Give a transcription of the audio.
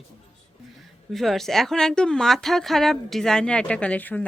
Viewers, এখন একদম মাথা খারাপ ডিজাইনের একটা কালেকশন।